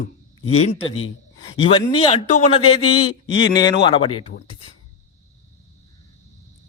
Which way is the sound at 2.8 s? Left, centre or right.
Left.